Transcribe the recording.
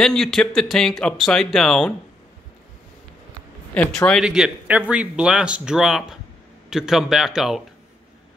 Then you tip the tank upside down and try to get every last drop to come back out.